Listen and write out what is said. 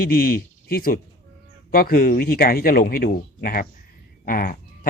ที่ดีที่สุด ก็คือวิธีการที่จะลงให้ดูนะครับ ถ้า